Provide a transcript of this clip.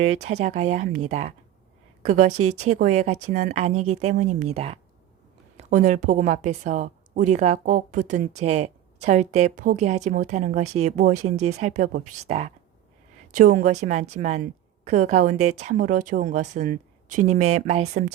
찾아가야 합니다. 그것이 최고의 가치는 아니기 때문입니다. 오늘 복음 앞에서 우리가 꼭 붙은 채 절대 포기하지 못하는 것이 무엇인지 살펴봅시다. 좋은 것이 많지만 그 가운데 참으로 좋은 것은 주님의 말씀.